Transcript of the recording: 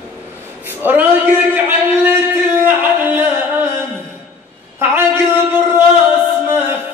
فراقك علة العلان، عقل بالراس ما.